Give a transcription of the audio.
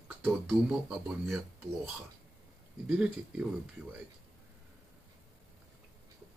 кто думал обо мне плохо. И берете и выпиваете.